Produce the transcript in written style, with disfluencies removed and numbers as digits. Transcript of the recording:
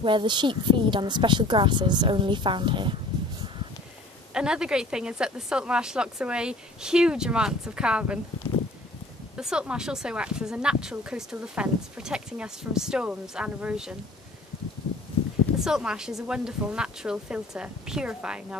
Where the sheep feed on the special grasses only found here. Another great thing is that the saltmarsh locks away huge amounts of carbon. The saltmarsh also acts as a natural coastal defence, protecting us from storms and erosion. The saltmarsh is a wonderful natural filter, purifying our